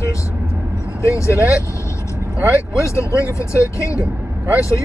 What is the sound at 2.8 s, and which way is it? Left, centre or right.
Speech, left.